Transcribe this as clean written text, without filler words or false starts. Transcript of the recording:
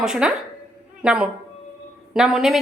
শোনা, নামো নামো, নেমে।